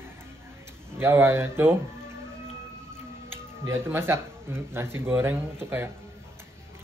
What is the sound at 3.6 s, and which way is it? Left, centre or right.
Speech, centre.